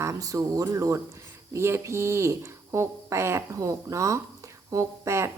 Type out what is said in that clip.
30 หลุด VIP 686 เนาะ686